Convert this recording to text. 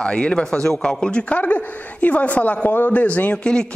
Aí ele vai fazer o cálculo de carga e vai falar qual é o desenho que ele quer.